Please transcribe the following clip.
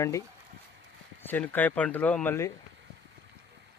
అండి. శనక్కాయ పంటలో మళ్ళీ.